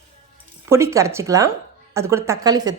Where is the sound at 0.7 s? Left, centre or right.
Centre.